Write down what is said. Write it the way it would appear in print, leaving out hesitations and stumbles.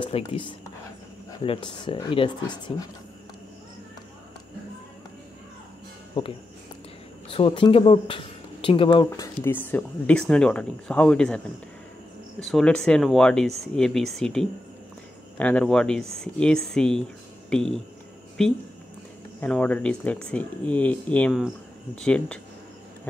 Like this. Let's erase this thing. Okay, so think about this dictionary ordering. So how it is happened. So let's say a word is A B C D, another word is A C T P, and order is, let's say, A M Z.